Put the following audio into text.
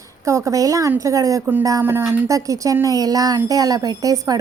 ఒకవేళ అంట్లు కడగకుండా మనం అంతా కిచెన్ ఎలా అంటే అలా పెట్టేసి.